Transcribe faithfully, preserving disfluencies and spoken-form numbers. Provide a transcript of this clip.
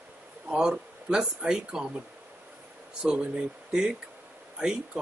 or plus I common. So when I take I